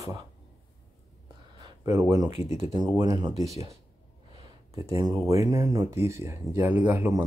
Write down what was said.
Pero bueno, Kitty, te tengo buenas noticias. Te tengo buenas noticias. Ya el gas lo mandó.